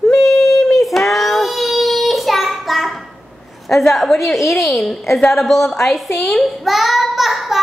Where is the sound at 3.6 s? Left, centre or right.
Centre.